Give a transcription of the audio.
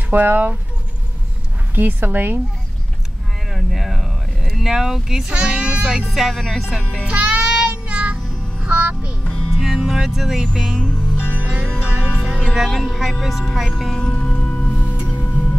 12 Geese a-laying. I don't know. No, geese a-laying was like 7 or something. 10 hopping. 10 Lords a-leaping. 11 Pipers piping.